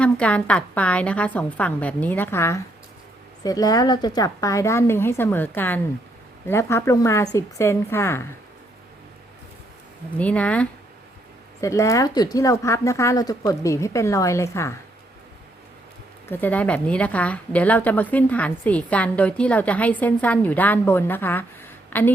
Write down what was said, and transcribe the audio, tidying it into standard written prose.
ทำการตัดปลายนะคะสองฝั่งแบบนี้นะคะ เสร็จแล้วเราจะจับปลายด้านหนึ่งให้เสมอกัน และพับลงมา10 เซนค่ะ แบบนี้นะ เสร็จแล้วจุดที่เราพับนะคะ เราจะกดบีบให้เป็นรอยเลยค่ะ ก็จะได้แบบนี้นะคะ เดี๋ยวเราจะมาขึ้นฐานสีกัน โดยที่เราจะให้เส้นสั้นอยู่ด้านบนนะคะ อันนี้